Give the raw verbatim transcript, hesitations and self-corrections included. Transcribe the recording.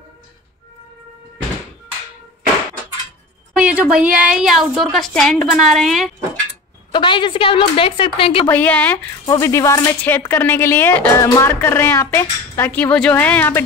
ये जो भैया है ये आउटडोर का स्टैंड बना रहे हैं। तो गाइस जैसे कि आप लोग देख सकते हैं कि भैया हैं वो भी दीवार में छेद करने के लिए मार्क कर रहे हैं यहाँ पे, ताकि वो जो है यहाँ पे।